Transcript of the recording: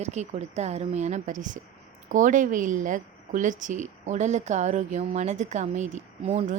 இயற்கை கொடுத்த அருமையான பரிசு. கோடை வெயிலில் குளிர்ச்சி, உடலுக்கு ஆரோக்கியம், மனதுக்கு அமைதி மூன்றும்.